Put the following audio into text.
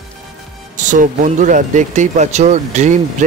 So বন্ধুরা, দেখতেই পাচ্ছ ড্রিম।